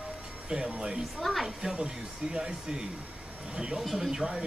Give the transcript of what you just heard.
Family. His life. WCIC. The ultimate driving.